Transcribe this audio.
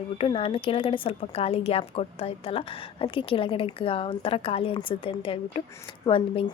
ಹೇಳ್ಬಿಟ್ಟು ನಾನು ಕೆಳಗಡೆ ಸ್ವಲ್ಪ ಖಾಲಿ ಗ್ಯಾಪ್ ಕೊಡ್ತಾ ಇತ್ತಲ್ಲ, ಅದಕ್ಕೆ ಕೆಳಗಡೆ ಒಂಥರ ಖಾಲಿ ಅನಿಸುತ್ತೆ ಅಂತ ಹೇಳ್ಬಿಟ್ಟು ಒಂದು ಬೆಂಕಿ.